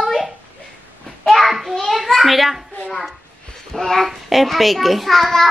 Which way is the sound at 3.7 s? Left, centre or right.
Centre.